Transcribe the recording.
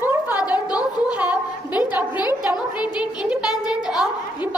Forefathers, those who have built a great democratic, independent.